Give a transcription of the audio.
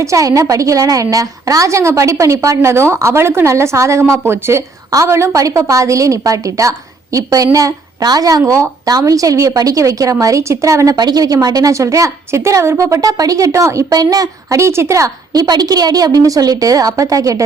படிச்சா என்ன படிக்கலன்னா என்ன? ராஜாங்க படிப்பை நிப்பாட்டினதும் அவளுக்கும் நல்ல சாதகமா போச்சு. அவளும் படிப்பை பாதியிலே நிப்பாட்டிட்டா. இப்ப என்ன, ராஜாங்கம் தமிழ் செல்வியை படிக்க வைக்கிற மாதிரி சித்ராவை என்ன படிக்க வைக்க மாட்டேன்னா சொல்றேன்? சித்ரா விருப்பப்பட்டா படிக்கட்டும். இப்ப என்ன, அடி சித்ரா நீ படிக்கிறியாடி அப்படின்னு சொல்லிட்டு அப்பத்தா கேட்டது.